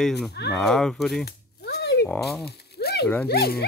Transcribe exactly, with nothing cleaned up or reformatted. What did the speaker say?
Na árvore. Ó, grandinho.